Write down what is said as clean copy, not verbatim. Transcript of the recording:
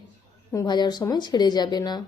ভাজার সময় ছেড়ে যাবে না।